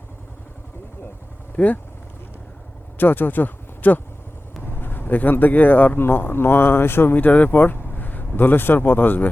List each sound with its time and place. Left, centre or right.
1.5 s speech: left
3.0 s speech: left
7.2 s speech: left